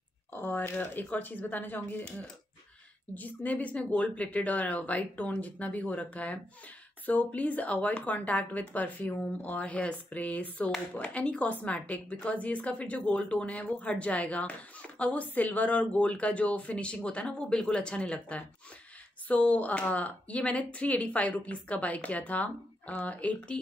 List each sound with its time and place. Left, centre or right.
0.3 s speech: left
3.2 s a woman's voice: left